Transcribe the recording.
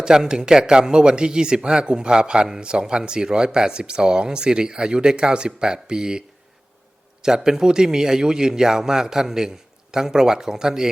จันทร์ถึงแก่กรรมเมื่อวันที่ 25 กุมภาพันธ์ 2482 สิริอายุได้ 98 ปี จัดเป็นผู้ที่มีอายุยืนยาวมากท่านหนึ่ง ทั้งประวัติของท่านเอง